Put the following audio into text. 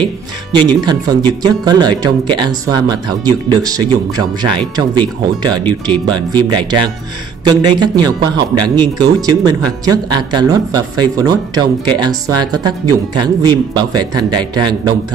Nhờ những thành phần dược chất có lợi trong cây an xoa mà thảo dược được sử dụng rộng rãi trong việc hỗ trợ điều trị bệnh viêm đại tràng. Gần đây, các nhà khoa học đã nghiên cứu chứng minh hoạt chất alkaloid và flavonoid trong cây an xoa có tác dụng kháng viêm, bảo vệ thành đại tràng, đồng thời.